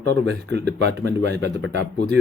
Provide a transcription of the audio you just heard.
Motor vehicle ഡിപ്പാർട്ട്മെന്റുമായി ബന്ധപ്പെട്ട പുതിയ.